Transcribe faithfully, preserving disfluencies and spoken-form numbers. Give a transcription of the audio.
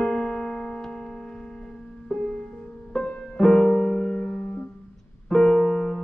(no speech)